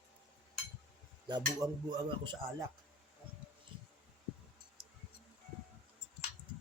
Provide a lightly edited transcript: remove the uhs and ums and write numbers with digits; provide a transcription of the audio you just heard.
Nabuang-buang ako sa alak.